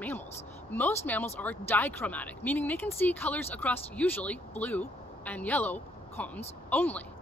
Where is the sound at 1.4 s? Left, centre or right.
Centre.